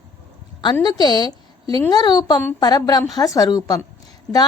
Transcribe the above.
అందుకే లింగరూపం పరబ్రహ్మ స్వరూపం.